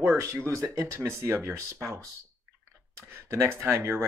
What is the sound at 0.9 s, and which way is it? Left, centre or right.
Speech, right.